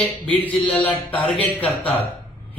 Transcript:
बीड जिल्ह्याला टार्गेट करतात.